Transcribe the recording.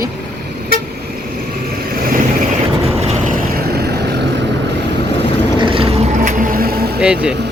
এই যে।